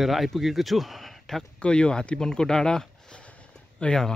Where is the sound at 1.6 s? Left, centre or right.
Centre.